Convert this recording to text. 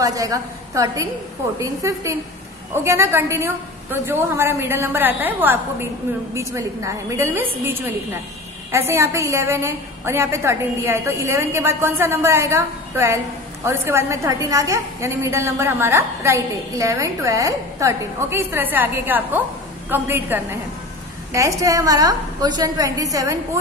आ जाएगा 13, 14, 15। हो गया ना कंटिन्यू। तो जो हमारा मिडल नंबर आता है वो आपको बीच में लिखना है, मिडल मीन्स बीच में लिखना है। ऐसे यहाँ पे 11 है और यहाँ पे 13 दिया है, तो 11 के बाद कौन सा नंबर आएगा? 12, और उसके बाद में 13 आ गया, यानी मिडल नंबर हमारा राइट है, 11, 12, 13। ओके, इस तरह से आगे के आपको कंप्लीट करना है। नेक्स्ट है हमारा क्वेश्चन 27।